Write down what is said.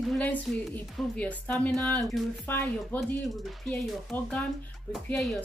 Ingredients will improve your stamina, purify your body, will repair your organ, repair your